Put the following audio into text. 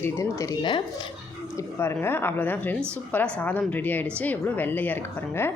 தெரியுதுன்னு தெரியல. இப்போ பாருங்கள், அவ்வளோதான் ஃப்ரெண்ட்ஸ். சூப்பராக சாதம் ரெடி ஆகிடுச்சு. எவ்வளோ வெள்ளையாக இருக்குது பாருங்கள்.